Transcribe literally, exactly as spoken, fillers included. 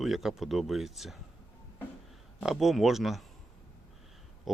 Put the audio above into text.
Яка подобається. Або можна.